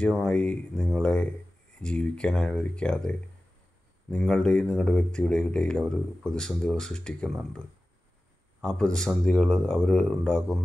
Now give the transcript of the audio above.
മായി നിങ്ങളെ ജീവിക്കാൻ അനുവദിക്കാതെ നിങ്ങളുടെയും നിങ്ങളുടെ വ്യക്തിയുടെയും ഇടയിൽ അവർ പ്രതിസന്ധികൾ സൃഷ്ടിക്കുന്നുണ്ട്. ആ പ്രതിസന്ധികൾ അവർ ഉണ്ടാക്കുന്ന.